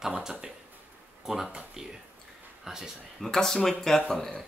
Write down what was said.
溜まっちゃってこうなったっていう話でしたね。昔も一回あったんだよね。